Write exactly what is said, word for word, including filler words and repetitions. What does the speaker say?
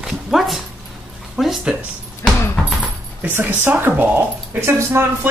What? What is this? It's like a soccer ball, except it's not inflatable.